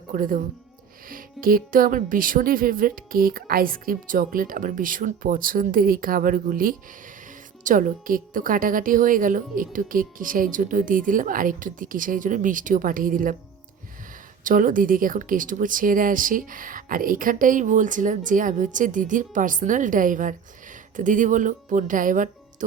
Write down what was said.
করে দেবো। কেক তো আমার ভীষণই favourite, cake, ice cream, chocolate আমার ভীষণ পছন্দের এই খাবারগুলি। চলো কেক তো কাটাকাটি হয়ে গেল, একটু কেক কিসাইয়ের জন্য দিয়ে দিলাম, আর একটু কিসাইয়ের জন্য মিষ্টিও পাঠিয়ে দিলাম। চলো দিদিকে এখন কেষ্টপুর ছেড়ে আসি। আর এখানটাই বলছিলাম যে আমি হচ্ছে দিদির পার্সোনাল ড্রাইভার। তো দিদি বললো, বোন ড্রাইভার তো।